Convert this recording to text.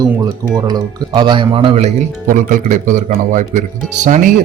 உங்களுக்கு ஓரளவுக்கு ஆதாயமான விலையில் பொருட்கள் கிடைப்பதற்கான வாய்ப்பு இருக்குது. சனி